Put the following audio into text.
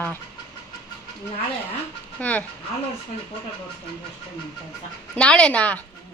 ನಾಳೆ ಹಾಲು ಹೊಡ್ಸ್ಕೊಂಡು ಫೋಟೋ ತೋರಿಸ್ಕೊಂಡ್ರೆ ಅಷ್ಟೇ ನಿಮ್ಮ ಕೆಲಸ. ನಾಳೆನಾ?